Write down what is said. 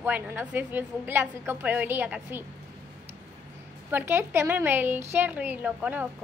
Bueno, no sé si es un clásico, pero diría que sí. Porque este meme, el Jerry, lo conozco.